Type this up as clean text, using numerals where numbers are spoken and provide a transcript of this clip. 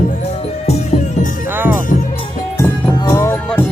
เอา โอ้ หมด